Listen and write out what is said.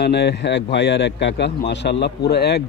এখানে এক ভাই আর এক কাকা, মাশাল্লাহ পুরো এক।